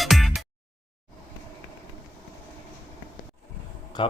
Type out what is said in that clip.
ครับ